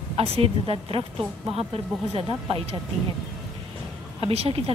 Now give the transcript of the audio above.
आसेब ज़दा दरख्त हो, वहाँ पर बहुत ज़्यादा पाई जाती हैं। हमेशा की तरह।